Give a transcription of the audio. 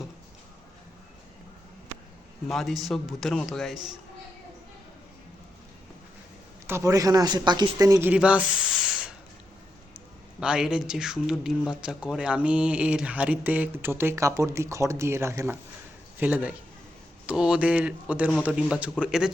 মাদির চোখ ভূতের মতো গাইস। তারপর এখানে আছে পাকিস্তানি গিরিবাস। বা এর যে সুন্দর ডিম বাচ্চা করে, আমি এর হাঁড়িতে যতই কাপড় দিই খড় দিয়ে রাখে না, ফেলে দেয়। তো ওদের মতো ডিম বাচ্চা করে এদের।